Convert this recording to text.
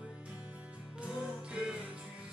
Où que tu